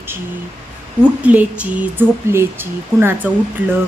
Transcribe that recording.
उठलेची, झोपलेची, कुणाचं उठलं.